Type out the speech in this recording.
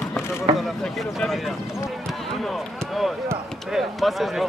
Corto, corto la 1, 2, 3. Pases.